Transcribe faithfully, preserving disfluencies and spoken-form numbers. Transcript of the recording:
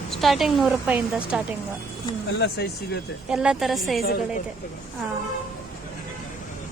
Starting ನೂರು ರೂಪಾಯಿಂದ starting. ಎಲ್ಲ ಸೈಜ್ ಸಿಗುತ್ತೆ. ಎಲ್ಲ ಥರ ಸೈಜ್ಗಳಿದೆ. ಹಾಂ.